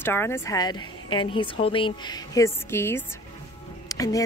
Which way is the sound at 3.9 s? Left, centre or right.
Centre.